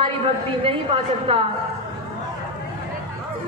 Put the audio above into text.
भक्ति नहीं पा सकता।